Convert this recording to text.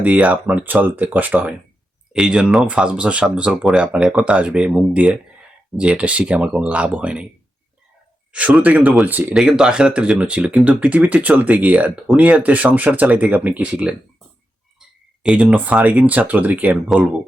দিয়ে আপনার চলতে কষ্ট হয়। এই জন্য 5 বছর 7 বছর পরে আপনার একতা আসবে মুখ দিয়ে যে এটা শিখে আমার কোনো লাভ হয়নি। শুরুতে কিন্তু বলছি, এটা কিন্তু আখেরাতের জন্য ছিল, কিন্তু পৃথিবীতে চলতে গিয়ে দুনিয়াতে সংসার চালাইতে গিয়ে আপনি কি শিখলেন? এই জন্য ফারেগিন ছাত্রদেরকে আমি বলবো,